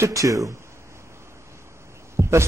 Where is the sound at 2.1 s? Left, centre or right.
Right.